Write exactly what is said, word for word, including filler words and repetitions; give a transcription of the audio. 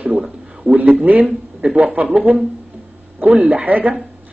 برشلونة، والاثنين اتوفر لهم كل حاجة.